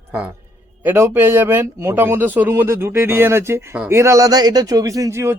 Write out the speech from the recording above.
এটাও পেয়ে যাবেন। মোটার মধ্যে সরুর মধ্যে দুটোই ডিজাইন আছে। এর আলাদা এটা 24 ইঞ্চি।